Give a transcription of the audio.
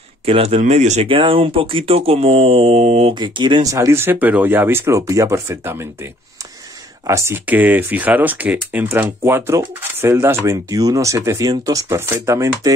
Que las del medio se quedan un poquito como que quieren salirse, pero ya veis que lo pilla perfectamente. Así que fijaros que entran 4 celdas 21700 perfectamente.